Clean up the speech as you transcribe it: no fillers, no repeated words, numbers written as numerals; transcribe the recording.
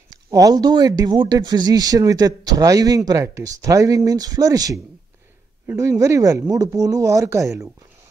Although a devoted physician with a thriving practice, thriving means flourishing, doing very well, మూడు పూలు ఆరు కాయలు.